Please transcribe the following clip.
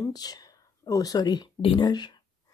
Lunch, oh sorry, dinner.